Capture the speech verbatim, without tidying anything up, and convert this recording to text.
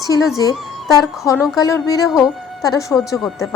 ছিল যে তার ক্ষণকালের বিরহ তারা সহ্য করতে।